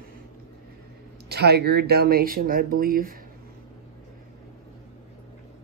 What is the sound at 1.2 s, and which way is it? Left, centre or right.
Speech, right.